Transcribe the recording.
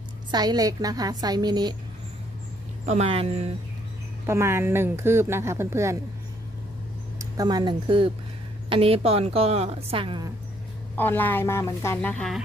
ไซส์เล็กนะคะ ไซส์มินิ ประมาณ 1 คืบนะคะเพื่อนๆ ประมาณ 1 คืบ อันนี้ปอนก็สั่ง ออนไลน์มาเหมือนกันนะคะ